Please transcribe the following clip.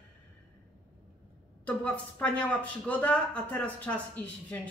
To była wspaniała przygoda, a teraz czas iść wziąć